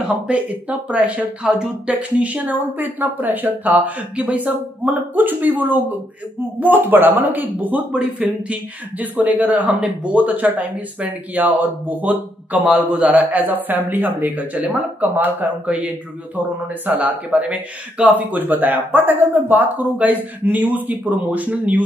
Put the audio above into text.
हम पे इतना प्रेशर था, जो टेक्नीशियन है उन पे इतना प्रेशर था कि भाई सब मतलब कुछ भी वो लोग बहुत बड़ा, मतलब कि एक बहुत बड़ी फिल्म थी जिसको लेकर हमने बहुत अच्छा टाइम भी स्पेंड किया और बहुत कमाल गुजारा, as a family हम लेकर चले, मतलब कमाल का उनका ये इंटरव्यू था और उन्होंने सालार के बारे में काफी कुछ बताया। बट अगर मैं बात करूं गाइज न्यूज की, प्रमोशनल न्यूज।